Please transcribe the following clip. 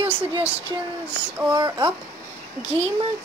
Suggestions are up. Gamer.